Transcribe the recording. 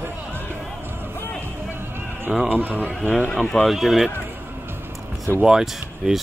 Oh, umpire's giving it to White. He's